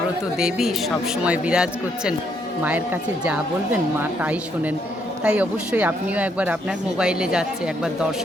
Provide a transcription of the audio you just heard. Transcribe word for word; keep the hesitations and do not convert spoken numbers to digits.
দেবী সবসময় বিরাজ করছেন। মায়ের কাছে যা বলবেন মা তাই শোনেন। তাই অবশ্যই আপনিও একবার আপনার মোবাইলে যাচ্ছে একবার দর্শন।